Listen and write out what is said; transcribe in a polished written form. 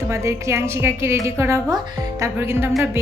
তোমাদের ক্রিয়াংশিকাকে রেডি করাবো, তারপর কিন্তু আমরা।